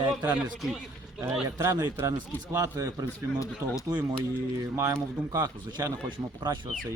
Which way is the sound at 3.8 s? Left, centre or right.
Right.